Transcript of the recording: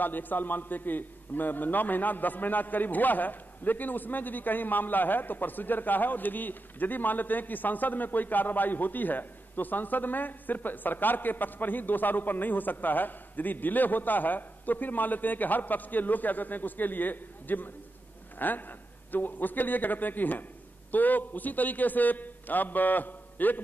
एक साल मानते कि 9 महीना 10 महीना करीब हुआ है, लेकिन उसमें यदि कहीं मामला है तो प्रोसीजर का है। और यदि मान लेते हैं कि संसद में कोई कार्रवाई होती है तो संसद में सिर्फ सरकार के पक्ष पर ही दोषारोपण नहीं हो सकता है। यदि डिले होता है तो फिर मान लेते हैं कि हर पक्ष के लोग क्या कहते हैं कि उसके लिए तो उसके लिए क्या कहते हैं कि हैं। तो उसी तरीके से अब एक।